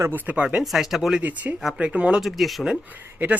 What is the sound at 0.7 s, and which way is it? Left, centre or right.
Speech, centre.